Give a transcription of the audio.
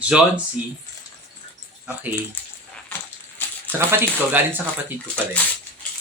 John C. Okay. Sa kapatid ko, galing sa kapatid ko pa rin.